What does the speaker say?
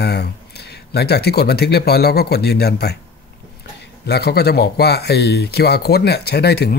หลังจากที่กดบันทึกเรียบร้อยแล้วก็กดยืนยันไป แล้วเขาก็จะบอกว่าไอ้ QR code เนี่ยใช้ได้ถึง